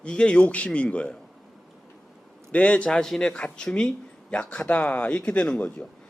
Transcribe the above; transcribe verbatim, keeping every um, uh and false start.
이게 욕심인 거예요. 내 자신의 갖춤이 약하다 이렇게 되는 거죠.